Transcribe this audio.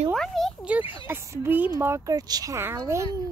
You want me to do a 3 marker challenge?